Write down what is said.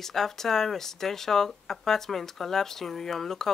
After a residential apartment collapsed in Riyom local